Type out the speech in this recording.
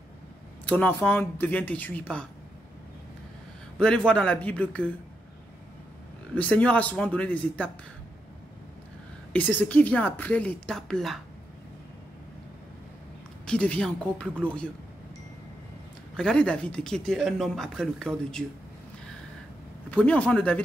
Ton enfant devient têtu, il part. Vous allez voir dans la Bible que le Seigneur a souvent donné des étapes. Et c'est ce qui vient après l'étape là qui devient encore plus glorieux. Regardez David qui était un homme après le cœur de Dieu. Le premier enfant de David